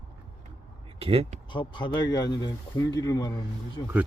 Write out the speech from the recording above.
이렇게. 바닥이 아니라 공기를 말하는 거죠? 그렇죠.